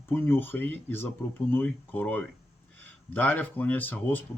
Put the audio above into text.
Понюхай її і запропонуй корові. Далі вклоняйся Господу.